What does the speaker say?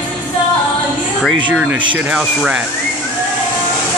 Crazier than a shithouse rat.